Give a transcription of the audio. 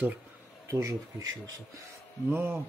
Тоже отключился. Но